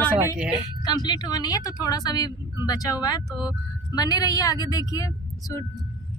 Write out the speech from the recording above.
बाकी है, कंप्लीट हुआ नहीं है, तो थोड़ा सा भी बचा हुआ है, तो बने रहिए आगे देखिए शूट।